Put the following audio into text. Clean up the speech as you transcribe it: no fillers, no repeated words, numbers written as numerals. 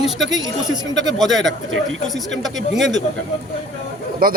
জিনিসটাকে, ইকোসিস্টেমটাকে বজায় রাখতে চাইছি। ইকোসিস্টেমটাকে ভেঙে দেবো কেন? দাদা।